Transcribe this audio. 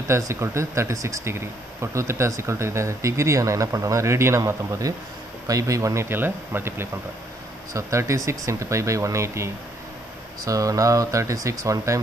Theta is equal to 36 degree. இப்போ 2 theta is equal to இந்த டிகிரியை நான் என்ன பண்ணுறேன்னா ரேடியனை மாற்றும் போது பை பை 180-ல் மல்டிப்ளை பண்ணுறேன். So 36 into pi by 180. So நான் 36 one time.